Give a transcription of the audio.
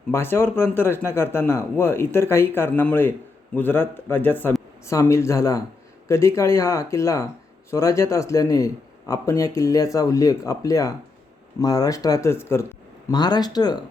भाषावार प्रांत रचना करताना व इतर काही कारणामुळे गुजरात राज्यात सामील झाला. कधीकाळी हा किल्ला स्वराज्यात असल्याने आपण या किल्ल्याचा उल्लेख आपल्या महाराष्ट्रातच करतो. महाराष्ट्र.